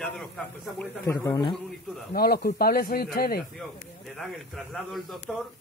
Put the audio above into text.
Perdona. No, los culpables sois ustedes. Le dan el traslado al doctor.